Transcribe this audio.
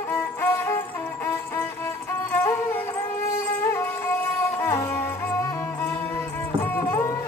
(no speech)